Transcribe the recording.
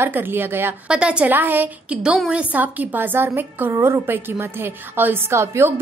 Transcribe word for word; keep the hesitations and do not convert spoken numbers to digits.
कर लिया गया। पता चला है कि दो मुंहे सांप की बाजार में करोड़ों रुपए कीमत है और इसका उपयोग।